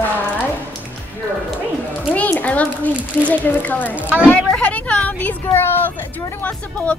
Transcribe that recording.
Green. Green. I love green. Green's my favorite color. All right, we're heading home. These girls, Jordan wants to pull a